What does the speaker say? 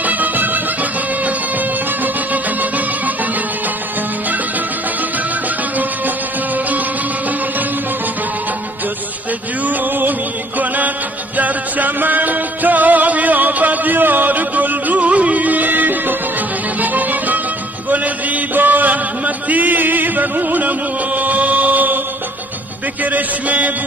جستجو می کند در چمن تا بیابد یار گل روی، گل زیبا رحمتی برونمو به کرشمه.